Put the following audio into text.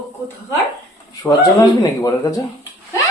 কোথাকার? শোয়ার জন্য আসবি নাকি বরের কাছে?